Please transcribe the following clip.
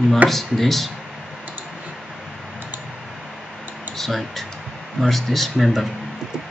Merge this joint, merge this member.